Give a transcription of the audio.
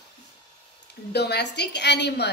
Domestic animal.